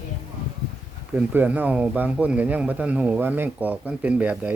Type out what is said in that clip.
เพื่อนๆเฮาบางคนก็ยังบ่ทันรู้ว่าแมงกอกมันเป็นแบบใด